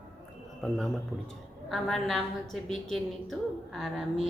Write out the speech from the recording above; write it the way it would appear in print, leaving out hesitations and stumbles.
আপনার নাম আর পরিচয়? আমার নাম হচ্ছে বিকে নিতু, আর আমি